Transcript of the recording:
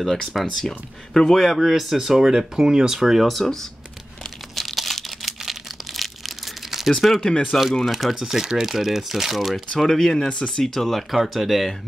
La expansión. Pero voy a abrir este sobre de Puños Furiosos. Y espero que me salga una carta secreta de este sobre. Todavía necesito la carta de